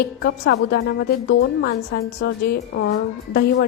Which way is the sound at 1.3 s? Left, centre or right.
Left.